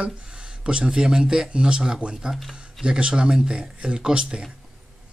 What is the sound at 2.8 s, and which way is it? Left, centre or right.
Speech, centre.